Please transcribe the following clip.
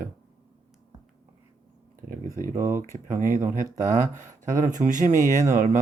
자, 여기서 이렇게 평행이동을 했다. 자, 그럼 중심이 얘는 얼마?